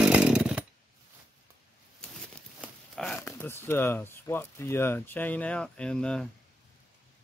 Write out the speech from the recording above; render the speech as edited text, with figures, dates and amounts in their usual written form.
All right, let's swap the chain out and